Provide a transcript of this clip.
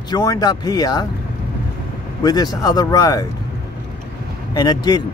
Joined up here with this other road, and it didn't.